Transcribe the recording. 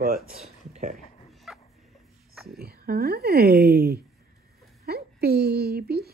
But, okay. Let's see. Hi. Hi, baby.